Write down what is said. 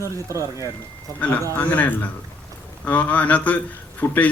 ചിത്രം ഇറങ്ങിയായിരുന്നു. അല്ല, അങ്ങനെയല്ല അത്. അതിനകത്ത് ഫുട്ടേജ്.